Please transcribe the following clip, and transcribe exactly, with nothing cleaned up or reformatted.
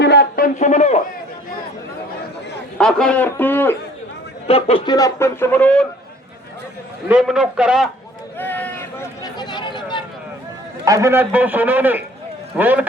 कुस्तीला पंच म्हणून आखाड्यावरती त्या कुस्तीला पंच म्हणून नेमणूक करा. अविनाश भाऊ सोनवणे. वेल.